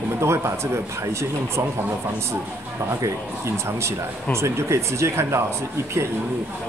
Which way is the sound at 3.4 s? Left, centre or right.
Right.